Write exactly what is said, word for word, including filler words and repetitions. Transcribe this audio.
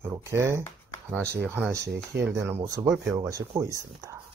이렇게 하나씩 하나씩 해결되는 모습을 배워가시고 있습니다.